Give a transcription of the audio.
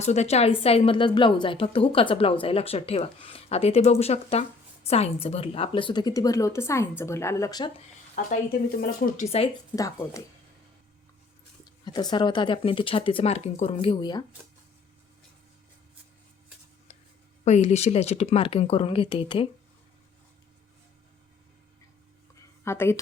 सुद्धा 40 साईजमधलाच ब्लाऊज आहे, फक्त हुकाचा ब्लाऊज आहे, लक्षात ठेवा. आता इथे बघू शकता 6 इंच भरलं, आपलं सुद्धा किती भरलं होतं, 6 इंच भरलं, आलं लक्षात. आता इथे मी तुम्हाला पुढची साईज दाखवते. आता सर्वात आधी आपण इथे छातीचं मार्किंग करून घेऊया. पहिली शिलाईची टिप मार्किंग करून घेते इथे. आता इथून.